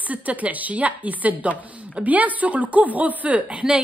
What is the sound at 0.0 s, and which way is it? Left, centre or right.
A woman's voice, right.